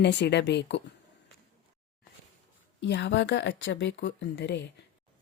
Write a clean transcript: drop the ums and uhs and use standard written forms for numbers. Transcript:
ನೆನೆಸಿಡಬೇಕು. ಯಾವಾಗ ಹಚ್ಚಬೇಕು ಅಂದರೆ.